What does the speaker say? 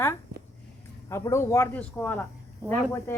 అప్పుడు ఓడ తీసుకోవాలా, లేకపోతే.